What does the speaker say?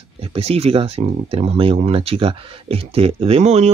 específica. Tenemos medio como una chica demonio.